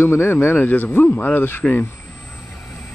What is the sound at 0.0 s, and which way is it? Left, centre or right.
Speech, left.